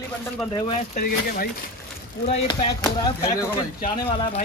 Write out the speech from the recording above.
Bundle बंधे हुए हैं इस तरीके के भाई, पूरा ये पैक हो रहा है, पैक होके जाने वाला है भाई।